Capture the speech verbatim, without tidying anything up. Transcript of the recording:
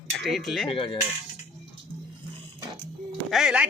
একটা ইটলে। ঠিক আছে। এই লাইট।